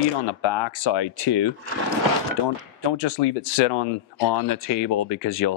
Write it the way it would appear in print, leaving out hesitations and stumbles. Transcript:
On the back side too. Don't just leave it sit on the table, because